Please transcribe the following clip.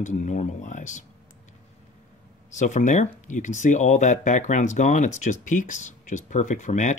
Normalize. So from there, you can see all that background's gone. It's just peaks, just perfect for matching.